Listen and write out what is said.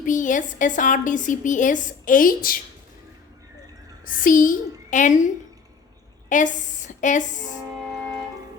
S SRDCPS H C N S S.